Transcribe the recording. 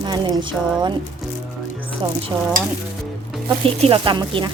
มา1ช้อน2ช้อน ก็พริกที่เราตำเมื่อกี้นะ